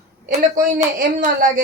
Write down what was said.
એટલે કોઈને એમ ન લાગે.